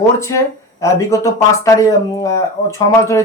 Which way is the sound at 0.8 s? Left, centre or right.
Centre.